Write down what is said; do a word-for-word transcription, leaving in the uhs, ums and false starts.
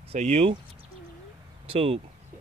Say you, tube.